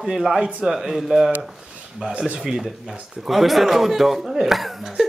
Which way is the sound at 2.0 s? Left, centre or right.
Right.